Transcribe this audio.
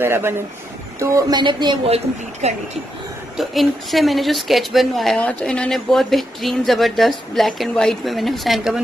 वगैरह बने। तो मैंने अपनी एक वॉल कंप्लीट करनी थी, तो इनसे मैंने जो स्केच बनवाया तो इन्होंने बहुत बेहतरीन ज़बरदस्त black and white में मैंने हुसैन का।